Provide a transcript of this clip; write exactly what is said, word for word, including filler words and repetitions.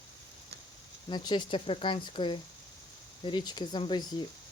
На честь африканської річки Замбезі.